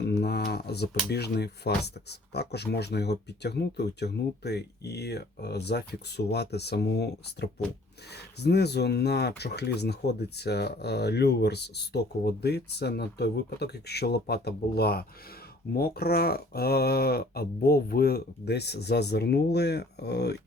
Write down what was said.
На запобіжний фастекс. Також можна його підтягнути, утягнути і зафіксувати саму стропу. Знизу на чохлі знаходиться люверс стоку води. Це на той випадок, якщо лопата була мокра, або ви десь зазирнули.